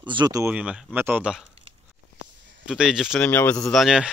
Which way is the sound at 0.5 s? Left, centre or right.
Centre.